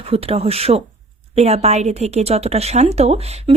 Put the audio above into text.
অদ্ভুত রহস্য। এরা বাইরে থেকে যতটা শান্ত,